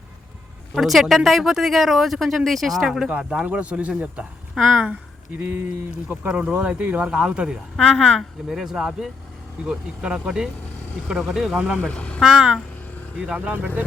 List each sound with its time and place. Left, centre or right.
0.8 s speech: centre
5.4 s speech: right
6.2 s speech: centre
7.8 s speech: centre
8.4 s speech: centre
11.8 s speech: centre
12.2 s speech: centre